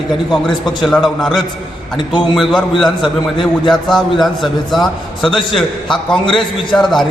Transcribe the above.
ठिकाणी काँग्रेस पक्ष लढवणारच आणि तो उमेदवार विधानसभेमध्ये उद्याचा विधानसभेचा सदस्य हा काँग्रेस विचारधारे.